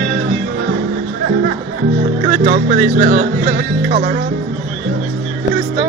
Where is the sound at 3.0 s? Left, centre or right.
Right.